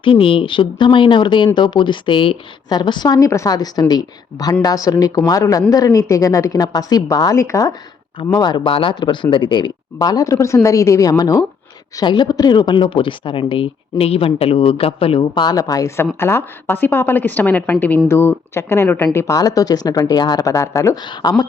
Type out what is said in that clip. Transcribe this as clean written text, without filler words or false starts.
భక్తిని శుద్ధమైన హృదయంతో పూజిస్తే సర్వస్వాన్ని ప్రసాదిస్తుంది. భండాసురుని కుమారులందరినీ తెగ నరికిన పసి బాలిక అమ్మవారు బాలా త్రిపుర సుందరీదేవి. బాలా త్రిపుర సుందరీదేవి అమ్మను శైలపుత్రి రూపంలో పూజిస్తారండి. నెయ్యి వంటలు, గవ్వలు, పాల పాయసం, అలా పసిపాపలకు ఇష్టమైనటువంటి విందు, చక్కనైనటువంటి పాలతో చేసినటువంటి ఆహార పదార్థాలు అమ్మ.